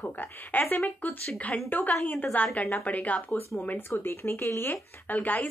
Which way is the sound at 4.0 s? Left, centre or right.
Left.